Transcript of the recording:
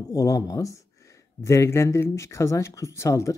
Olamaz. Vergilendirilmiş kazanç kutsaldır.